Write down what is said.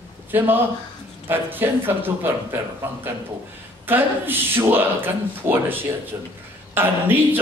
Si maw? Pathian khal thuphan per hmang kan puh. Kan sual kan phuan a si ahcun anih cu.